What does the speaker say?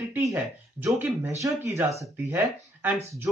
है जो कि मेजर की जा सकती है एंड जो।